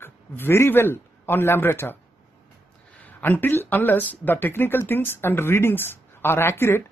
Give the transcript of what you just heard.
very well on Lambretta. Until unless the technical things and readings are accurate,